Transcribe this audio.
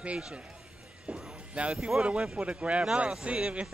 Patient. Now, if he would have went for the grab right No, see, if